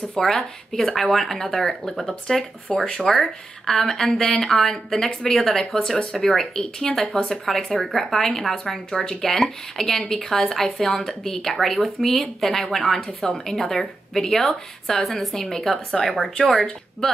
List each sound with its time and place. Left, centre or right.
0.2 s speech: centre
2.9 s speech: centre
17.0 s speech: centre